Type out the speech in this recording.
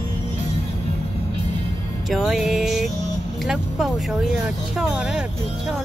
Trời lớp bầu rồi cho đó, từ cho.